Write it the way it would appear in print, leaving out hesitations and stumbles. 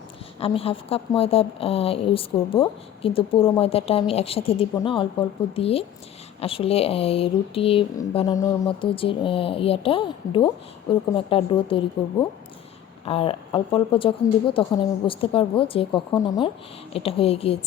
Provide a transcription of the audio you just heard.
আমি half cup ময়দা use করব, কিন্তু পুরো ময়দাটা আমি একসাথে দিব না, অল্প অল্প দিয়ে আসলে রুটি বানানোর মতো যে ইয়াটা ডো, ওরকম একটা ডো তৈরি করব। আর অল্প অল্প যখন দিব তখন আমি বুঝতে পারবো যে কখন আমার এটা হয়ে গিয়েছে।